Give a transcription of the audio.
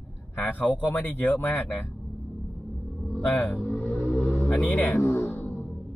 หาเขาก็ไม่ได้เยอะมากนะ อันนี้เนี่ย